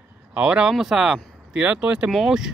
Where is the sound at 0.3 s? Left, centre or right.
Centre.